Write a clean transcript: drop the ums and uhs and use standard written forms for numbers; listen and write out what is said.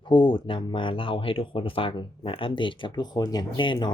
พูดนำมาเล่าให้ทุกคนฟังมาอัปเดตกับทุกคนอย่างแน่นอน